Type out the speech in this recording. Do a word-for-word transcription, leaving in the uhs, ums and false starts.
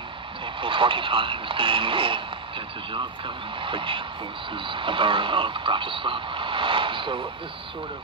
April forty-five, then in Petržalka, which was a borough of Bratislava. So this sort of